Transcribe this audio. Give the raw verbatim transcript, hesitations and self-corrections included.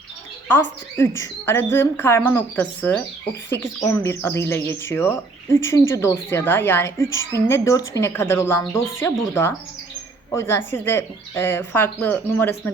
A S T üç aradığım karma noktası otuz sekiz on bir adıyla geçiyor. Üçüncü dosyada, yani üç bin ile dört bine kadar olan dosya burada. O yüzden siz de, e, farklı numarasını